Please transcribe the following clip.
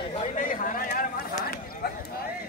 कोई नहीं हारा यार, हमारा हाथ।